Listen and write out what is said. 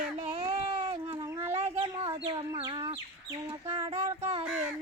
எங்க மோதும்மா எங்க கடற்கரையிலே.